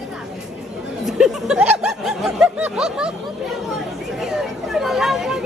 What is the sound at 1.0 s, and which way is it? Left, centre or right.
Speech, centre.